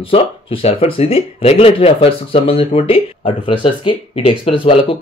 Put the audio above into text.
So చూసారు friends, ఇది regulatory affairs కి సంబంధించినటువంటి అటు ఫ్రెషర్స్ కి ఇటు ఎక్స్పీరియన్స్ వాళ్ళకు.